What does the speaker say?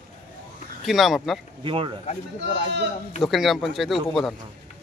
কি নাম আপনার? বিমল রায়। দক্ষিণ গ্রাম পঞ্চায়েতের উপপ্রধান।